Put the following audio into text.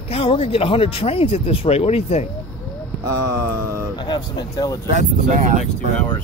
God, we're going to get 100 trains at this rate. What do you think? I have some intelligence that says the next 2 hours.